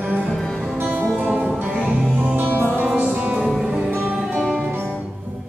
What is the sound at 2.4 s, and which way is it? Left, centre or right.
Music, right.